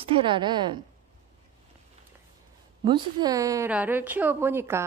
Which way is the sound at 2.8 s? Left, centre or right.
Centre.